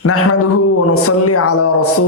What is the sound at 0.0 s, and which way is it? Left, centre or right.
Speech, left.